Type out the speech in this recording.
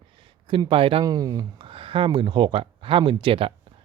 ขึ้นไปตั้ง56,000อ่ะ57,000อ่ะ